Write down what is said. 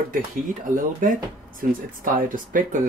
The heat a little bit since it started to spit because